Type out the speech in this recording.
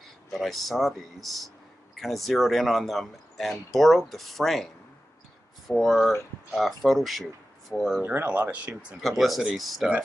But I saw these, kind of zeroed in on them, and borrowed the frame for a photo shoot for You're in a lot of shoots and publicity stuff.